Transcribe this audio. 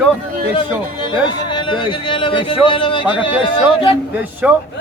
2300, 23, 2300, পাকা 2300, 2300।